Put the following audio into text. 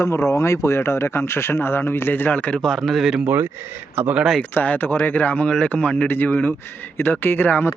Wrong ആയി പോയി കേട്ടോ അവരെ കൺസ്ട്രക്ഷൻ. അതാണ് വില്ലേജിലെ ആൾക്കാർ പറഞ്ഞത്. വരുമ്പോൾ അപകടമായി. താഴത്തെ കുറേ ഗ്രാമങ്ങളിലേക്ക് മണ്ണിടിഞ്ഞ് വീണു. ഇതൊക്കെ ഈ ഗ്രാമ.